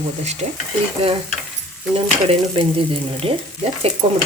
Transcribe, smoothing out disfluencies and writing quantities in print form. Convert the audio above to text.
ಈಗ ಇನ್ನೊಂದು ಕಡೆನೂ ಬೆಂದಿದೆ ನೋಡಿ. ಈಗ ತೆಕ್ಕೊಂಬಿಡ್ತೀನಿ.